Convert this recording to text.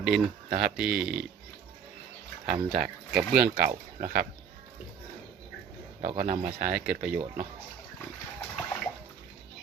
ดินนะครับที่ ทำจากกระเบื้องเก่านะครับ เราก็นำมาใช้ให้เกิดประโยชน์เนาะ